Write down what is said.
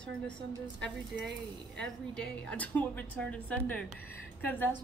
Return to senders every day. Every day I do a return to sender because that's